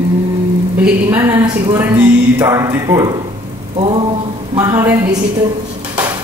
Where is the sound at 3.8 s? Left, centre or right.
Right.